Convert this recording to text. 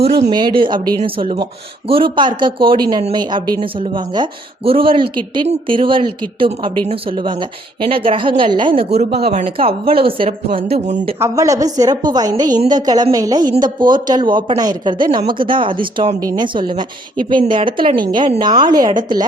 குரு மேடு அப்படின்னு சொல்லுவோம். குரு பார்க்க கோடி நன்மை அப்படின்னு சொல்லுவாங்க. குருவருள் கிட்டின் திருவருள் கிட்டும் அப்படின்னு சொல்லுவாங்க. ஏன்னா கிரகங்களில் இந்த குரு பகவானுக்கு அவ்வளவு சிறப்பு வந்து உண்டு. அவ்வளவு சிறப்பு வாய்ந்த இந்த கிழமையில இந்த போர்ட்டல் ஓப்பன் ஆயிருக்கிறது நமக்கு தான் அதிர்ஷ்டம் அப்படின்னே சொல்லுவேன். இப்போ இந்த இடத்துல நீங்கள் 4 இடத்துல